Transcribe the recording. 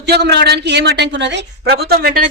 ఉద్యోగం రావడానికి ఏం అడ్డంకి ఉన్నది? ప్రభుత్వం వెంటనే.